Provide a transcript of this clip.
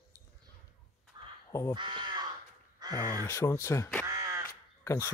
Ovo, evo ga sunce.